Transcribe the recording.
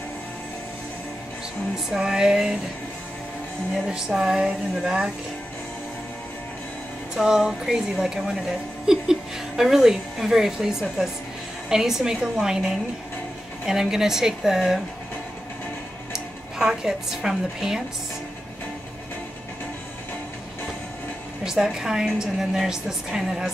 There's one side, and the other side, and the back. It's all crazy like I wanted it. I really am very pleased with this. I need to make a lining, and I'm going to take the pockets from the pants. There's that kind, and then there's this kind that has